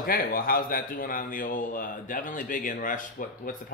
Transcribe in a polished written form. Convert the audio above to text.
Okay, well, how's that doing on the old definitely big inrush? What's the